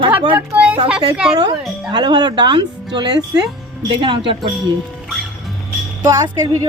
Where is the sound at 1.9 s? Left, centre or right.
Right.